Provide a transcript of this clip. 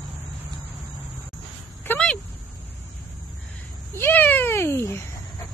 Come on. Yay!